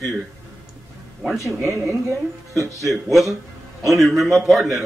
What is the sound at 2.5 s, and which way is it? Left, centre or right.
Speech, right.